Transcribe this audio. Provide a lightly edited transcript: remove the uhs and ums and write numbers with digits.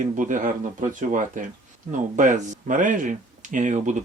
Він буде гарно працювати, ну, без мережі. Я його буду